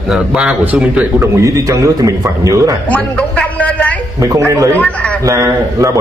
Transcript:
Ba của sư Minh Tuệ cũng đồng ý đi chăng nữa thì mình phải nhớ này, mình cũng không nên lấy, mình không nên lấy là.